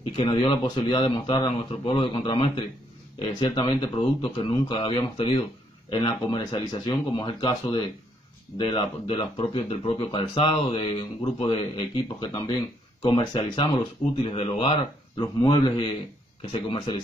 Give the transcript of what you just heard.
Y que nos dio la posibilidad de mostrar a nuestro pueblo de Contramaestre ciertamente productos que nunca habíamos tenido en la comercialización, como es el caso del propio calzado, de un grupo de equipos que también comercializamos, los útiles del hogar, los muebles que se comercializan.